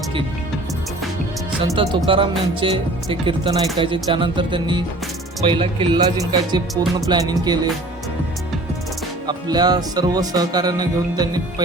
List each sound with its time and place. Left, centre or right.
1.6 s speech: centre
9.2 s speech: centre